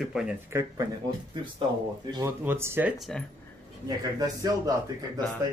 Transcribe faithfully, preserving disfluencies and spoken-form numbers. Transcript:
Понять, как понять? Вот ты встал, вот, видишь? Вот, вот сядьте. Не, когда сел, да, ты когда Да. стоишь.